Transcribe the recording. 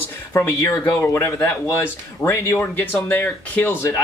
From a year ago or whatever that was. Randy Orton gets on there, kills it.